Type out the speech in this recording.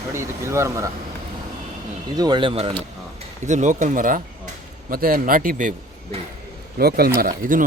ನೋಡಿ, ಇದು ಬಿಲ್ವಾರ ಮರ. ಇದು ಒಳ್ಳೆ ಮರನೇ. ಇದು ಲೋಕಲ್ ಮರ ಮತ್ತು ನಾಟಿ ಬೇವು ಲೋಕಲ್ ಮರ ಇದನ್ನು.